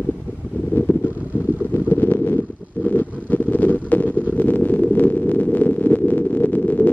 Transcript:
(no speech)